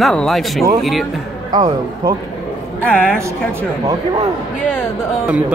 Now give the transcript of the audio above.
Not a live stream, you idiot. Oh, Ash Ketchum. Pokemon? Yeah, the.